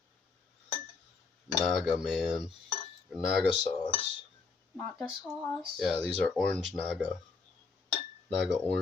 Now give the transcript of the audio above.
Naga, man. Naga sauce. Naga sauce? Yeah, these are orange Naga. Naga orange.